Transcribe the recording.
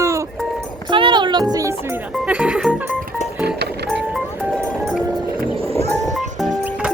카메라 울렁증이 있습니다.